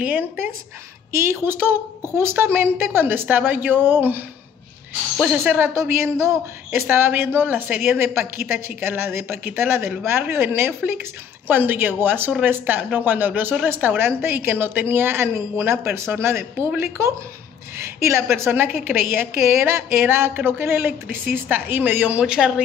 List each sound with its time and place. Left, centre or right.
0.0 s a woman's voice: right
5.8 s a woman's voice: right
6.9 s a woman's voice: right
22.2 s speech: centre